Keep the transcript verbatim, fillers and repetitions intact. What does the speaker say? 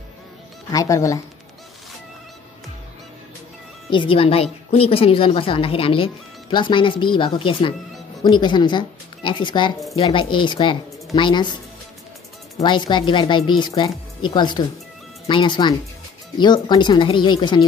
Hyperbola is given by कुन equation use गर्नुपर्छ भन्दाखेरि हामीले plus minus be भएको केसमा कुन इक्वेसन हुन्छ? X square divide by a square minus y square divide by b square equals to minus one. Yo condition हुँदाखेरि यो equation.